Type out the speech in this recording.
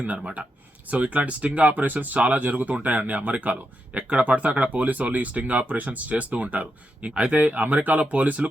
అనమాట. సో ఇట్లాంటి sting operations చాలా జరుగుతూ ఉంటాయండి అమెరికాలో. ఎక్కడ పడితే అక్కడ పోలీసు వాళ్ళు ఈ స్టింగ్ ఆపరేషన్స్ చేస్తూ ఉంటారు. అయితే అమెరికాలో పోలీసులు